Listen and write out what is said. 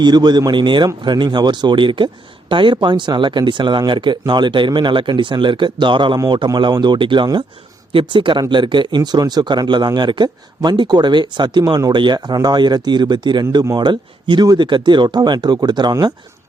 20 மணி நேரம் running hours ஓடி இருக்கு. டயர் பாயிண்ட்ஸ் நல்ல கண்டிஷனில் தாங்க இருக்குது. 4 டயருமே நல்ல கண்டிஷனில் இருக்குது. தாராளமாக ஓட்டமெல்லாம் வந்து ஓட்டிக்கலாங்க. எஃப்சி கரண்ட்டில் இருக்குது. இன்சூரன்ஸும் கரண்ட்டில் தாங்க இருக்குது. வண்டி கூடவே சக்திமானுடைய 2022 மாடல் 20 கத்தி ரொட்டாவேட்டரும் கொடுத்துறாங்க.